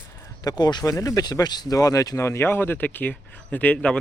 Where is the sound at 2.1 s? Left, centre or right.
Left.